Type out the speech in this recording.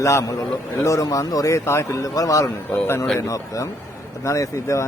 இல்லாமல் எல்லோரும் வந்து ஒரே தாய் பிள்ளை போல வாழணும். அதுதான் என்னுடைய நோக்கம். அதனால இதை.